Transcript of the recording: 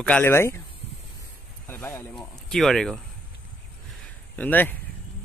काले भाइ। काले भाइ, अहिले म के गरेको सुन्दै?